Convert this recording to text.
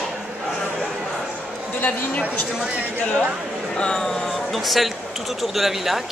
De la vigne que je t'ai montrée tout à l'heure, donc celle tout autour de la villa.